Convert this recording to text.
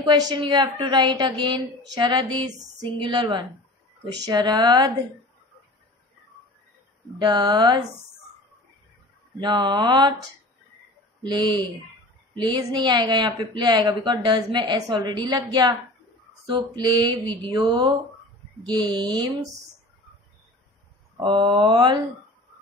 Question you have to write again. Sharad is singular one. तो Sharad does not play. Plays नहीं आएगा यहाँ पे, play आएगा because does में S already लग गया। So play video games all.